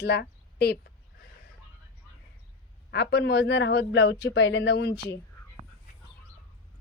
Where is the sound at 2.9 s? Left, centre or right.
Left.